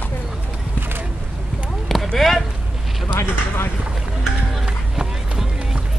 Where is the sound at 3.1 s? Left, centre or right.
Left.